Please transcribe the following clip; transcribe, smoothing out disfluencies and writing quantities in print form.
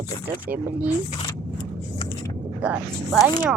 Betul saya beli. Dekat banyak.